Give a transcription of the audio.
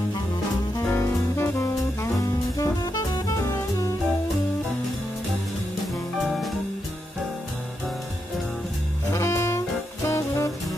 (no speech)